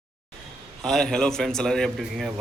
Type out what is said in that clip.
Hi hello friends, எல்லோரும் எப்படி இருக்கீங்க?